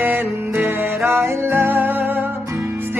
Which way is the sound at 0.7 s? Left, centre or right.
Right.